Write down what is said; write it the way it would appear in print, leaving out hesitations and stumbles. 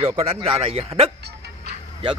Rồi có đánh ra này Đức. Vẫn.